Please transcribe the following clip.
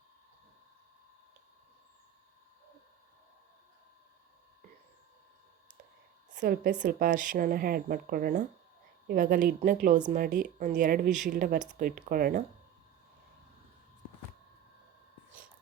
ಸ್ವಲ್ಪ ಸ್ವಲ್ಪ ಅರಿಶಿಣನ ಆ್ಯಡ್ ಮಾಡ್ಕೊಳ್ಳೋಣ. ಇವಾಗ ಲಿಡ್ನ ಕ್ಲೋಸ್ ಮಾಡಿ ಒಂದು 2 ವಿಷಿಲ್ನ ಬರ್ಸ್ಕೊ ಇಟ್ಕೊಳ್ಳೋಣ.